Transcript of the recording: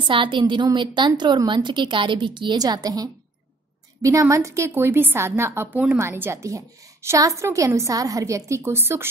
साथ इन दिनों में तंत्र और मंत्र के कार्य भी किए जाते हैं। बिना मंत्र के कोई भी साधना अपूर्ण मानी जाती है। शास्त्रों के अनुसार हर व्यक्ति को सुख।